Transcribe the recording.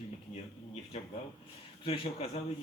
Silnik nie wciągał, które się okazały.